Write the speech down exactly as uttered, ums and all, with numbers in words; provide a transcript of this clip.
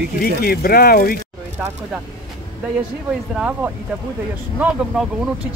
Viki, bravo, Viki. I tako da, da je živo i zdravo i da bude još mnogo, mnogo unučića.